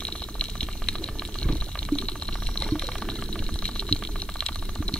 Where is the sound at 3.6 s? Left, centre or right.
Left.